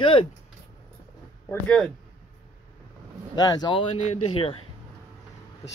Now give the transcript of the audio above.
Good. We're good. That is all I needed to hear. The